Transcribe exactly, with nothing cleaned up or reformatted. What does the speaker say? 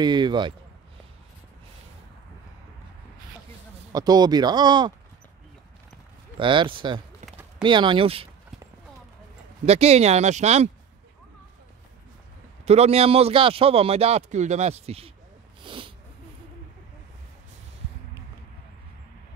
Vagy. A Tóbira. Aha. Persze. Milyen anyus? De kényelmes, nem? Tudod, milyen mozgása van? Majd átküldöm ezt is.